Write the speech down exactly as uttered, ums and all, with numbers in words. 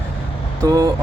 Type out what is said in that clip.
তো।